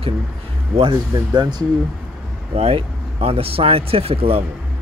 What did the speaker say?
What has been done to you, right? On the scientific level.